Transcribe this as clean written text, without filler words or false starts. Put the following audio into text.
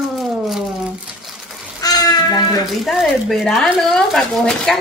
La ropita del verano para coger.